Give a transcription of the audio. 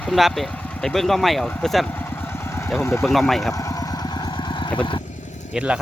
เพิ่นว่าไปเบิ่งหน่อไม้เอาเพิ่นซั่น เดี๋ยวผมไปเบิ่งหน่อไม้ครับ เดี๋ยวเพิ่นเห็นแล้วครับ